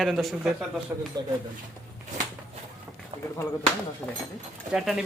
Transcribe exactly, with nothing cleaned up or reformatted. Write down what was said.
দেন দর্শকদের। চারটা দর্শকের দেখাই দেন। এগুলো ভালো করে দেন দর্শক দেখাতে। চারটা।